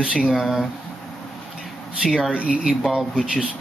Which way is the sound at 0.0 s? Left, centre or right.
Right.